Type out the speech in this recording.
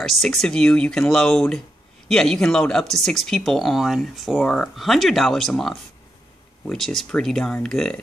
Are 6 of you, you can load, yeah, you can load up to 6 people on for $100 a month, which is pretty darn good.